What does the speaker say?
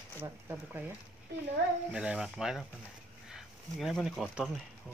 Coba kita buka ya. Beda yang kemarin apa nih? Ini apa nih, kotor nih?